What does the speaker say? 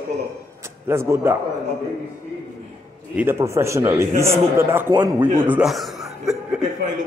Let's go dark. He the professional. If he smoke the dark one, we go to dark.